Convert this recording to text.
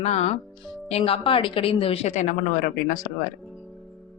எங்க அப்பா அடிக்கடி இந்த விஷயத்த என்ன பண்ணுவார் அப்படின்னா சொல்லுவாரு.